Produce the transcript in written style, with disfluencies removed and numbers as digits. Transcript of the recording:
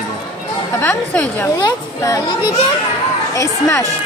Ha, ben mi söyleyeceğim? Evet, öyle dedim. Esmer.